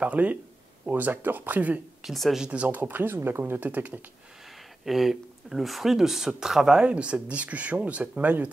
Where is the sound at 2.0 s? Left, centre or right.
Centre.